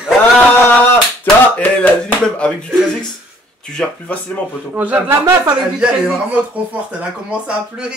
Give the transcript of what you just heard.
Ah, tu vois, et elle a dit lui-même, avec du 13X, tu gères plus facilement, poteau. On gère de la meuf avec du 13X. Elle est vraiment trop forte, elle a commencé à pleurer.